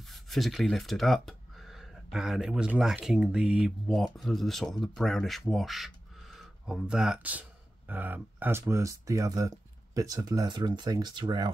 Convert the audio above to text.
physically lifted up, and it was lacking the sort of the brownish wash on that, as was the other bits of leather and things throughout.